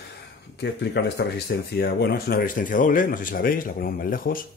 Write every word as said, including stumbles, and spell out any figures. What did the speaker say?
¿Qué explicar de esta resistencia? Bueno, es una resistencia doble, no sé si la veis, la ponemos más lejos.